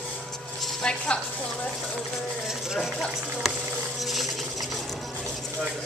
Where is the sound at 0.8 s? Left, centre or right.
Left.